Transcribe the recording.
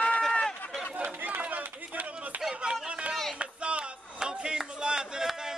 He get a 1 hour massage on Kingdom Alliance Entertainment.